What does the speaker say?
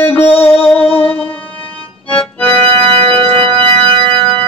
গো।